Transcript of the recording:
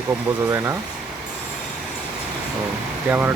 কম বোঝা যায় না। তো ক্যামেরা।